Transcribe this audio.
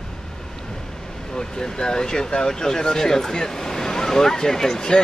8807. 86.